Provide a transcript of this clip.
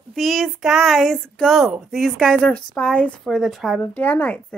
These guys go. These guys are spies for the tribe of Danites.